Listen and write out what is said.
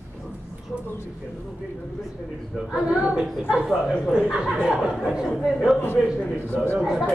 Eu estou dizendo, eu não vejo televisão. Ah, não? Eu só vejo cinema. Eu não vejo televisão. Eu